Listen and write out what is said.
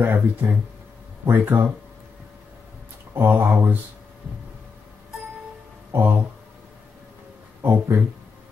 Everything. Wake up. All hours. All. Open.